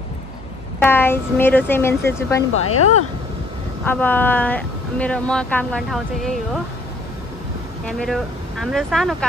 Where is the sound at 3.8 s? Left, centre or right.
Centre.